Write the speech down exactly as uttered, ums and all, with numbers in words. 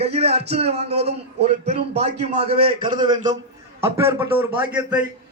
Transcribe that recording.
கையிலே அர்ச்சனை வாங்குவதும் ஒரு பெரும் பாக்கியமாகவே கருத வேண்டும். அப்பேற்பட்ட ஒரு பாக்கியத்தை.